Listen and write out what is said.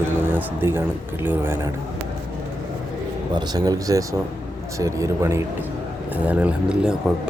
ഞാൻ സിദ്ദീഖാണ്, കിള്ളിയൂർ, വയനാട്. വർഷങ്ങൾക്ക് ശേഷം ചെറിയൊരു പണി കിട്ടി. ഏതായാലും അൽഹംദുലില്ലാ, കുഴപ്പമില്ല.